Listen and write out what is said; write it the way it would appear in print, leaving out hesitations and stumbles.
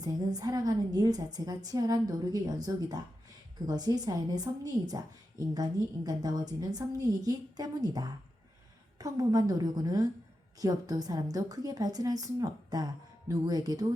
인생은 살아가는 일 자체가 치열한 노력의 연속이다. 그것이 자연의 섭리이자 인간이 인간다워지는 섭리이기 때문이다. 평범한 노력으로는 기업도 사람도 크게 발전할 수는 없다. 누구에게도.